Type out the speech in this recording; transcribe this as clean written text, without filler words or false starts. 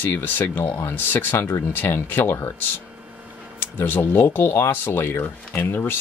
Receive a signal on 610 kilohertz. There's a local oscillator in the